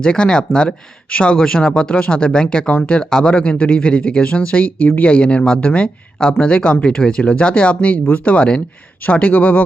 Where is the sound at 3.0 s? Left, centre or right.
Centre.